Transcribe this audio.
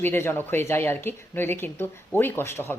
সুবিধাজনক হয়ে যায় আর কি, নইলে কিন্তু ওরই কষ্ট হবে।